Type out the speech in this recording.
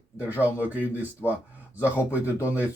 Державного керівництва захопити Донецьк.